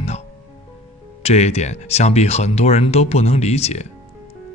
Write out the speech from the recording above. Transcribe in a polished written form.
这一点想必很多人都不能理解。